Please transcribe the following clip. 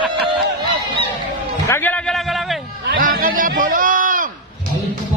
Lagi. Makanya bolong.